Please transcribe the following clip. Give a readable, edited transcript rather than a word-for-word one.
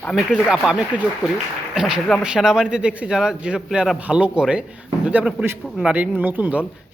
আমি একটু যোগ করি, সেটা আমরা সেনাবাহিনীতে দেখছি যারা যেসব প্লেয়াররা ভালো করে, যদি আপনার পুলিশ নারী নতুন দল।